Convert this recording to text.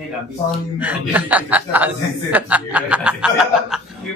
3人目の北川先生。